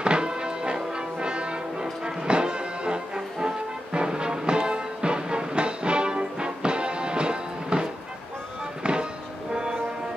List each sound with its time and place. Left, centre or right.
0.0 s music: right